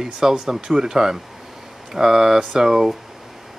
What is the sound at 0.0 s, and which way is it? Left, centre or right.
Speech, centre.